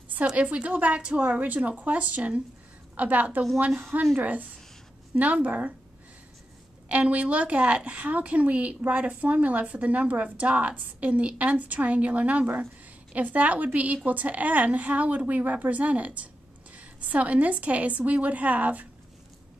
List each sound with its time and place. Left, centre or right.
0.3 s a woman's voice: right
6.9 s a woman's voice: right